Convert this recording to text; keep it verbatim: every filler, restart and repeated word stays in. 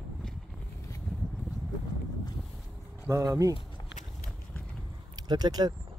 Mommy. Look, look, look.